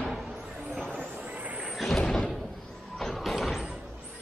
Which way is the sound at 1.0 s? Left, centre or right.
Right.